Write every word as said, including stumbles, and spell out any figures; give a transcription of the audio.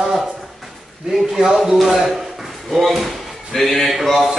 Linke Hand hoch. Rund. Vedi che.